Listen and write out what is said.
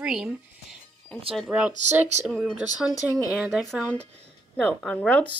Stream inside Route 6, and we were just hunting, and I found, no, on Route